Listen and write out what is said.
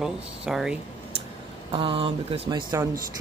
Sorry. Because my son's